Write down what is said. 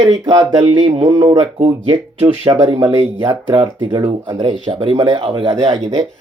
ಅಮೆರಿಕಾದಲ್ಲಿ 300ಕ್ಕೂ ಹೆಚ್ಚು ಶಬರಿಮಲೆ ಯಾತ್ರಾರ್ಥಿಗಳು, ಅಂದರೆ ಶಬರಿಮಲೆ ಅವ್ರಿಗೆ ಅದೇ ಆಗಿದೆ.